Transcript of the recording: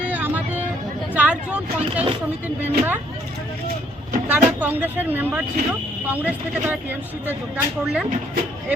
আমাদের চারজন পঞ্চায়েত সমিতির মেম্বার, তারা কংগ্রেসের মেম্বার ছিল, কংগ্রেস থেকে তারা টিএমসিতে যোগদান করলেন।